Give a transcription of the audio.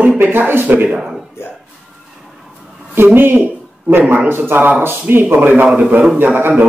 PKI sebagai dalang. Ya. Ini memang secara resmi pemerintah Orde Baru menyatakan bahwa